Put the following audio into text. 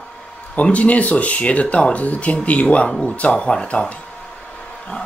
我们今天所学的道，就是天地万物造化的道理啊。